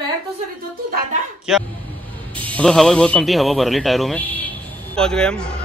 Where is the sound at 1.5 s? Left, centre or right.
Centre.